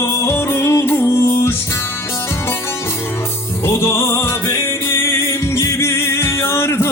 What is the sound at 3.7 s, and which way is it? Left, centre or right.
Music, left.